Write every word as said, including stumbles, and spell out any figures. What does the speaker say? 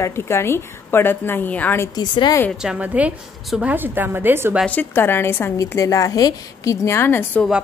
ठिकाणी पडत नाही. आणि तिसऱ्या याच्यामध्ये सुभाषितामध्ये सुभाषितकाराने सांगितलेलं आहे की ज्ञान असो वा.